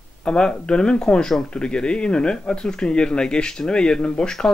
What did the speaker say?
Ama dönemin konjonktürü gereği İnönü Atatürk'ün yerine geçtiğini ve yerinin boş